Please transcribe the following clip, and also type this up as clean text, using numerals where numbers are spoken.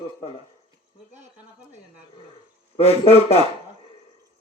చూస్తాను. మృగాలు కనపడలే నాకు కూడా. సేవక.